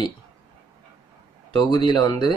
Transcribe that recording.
தொகுதியில் வந்து.